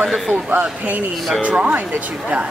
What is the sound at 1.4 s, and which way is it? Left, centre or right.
Speech, right.